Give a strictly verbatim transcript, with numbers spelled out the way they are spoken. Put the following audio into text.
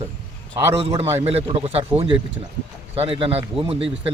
ఆ రోజు కూడా మా ఎమ్మెల్యేతో ఒకసారి ఫోన్ చేయించిన, సార్ ఇట్లా నా భూమి ఉంది విస్తరి.